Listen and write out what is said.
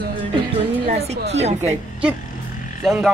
Le Tony là, c'est qui en fait? C'est un gars.